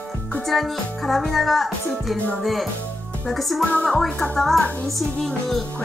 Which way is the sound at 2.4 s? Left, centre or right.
Centre.